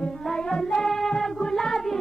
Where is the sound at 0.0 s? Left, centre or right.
Centre.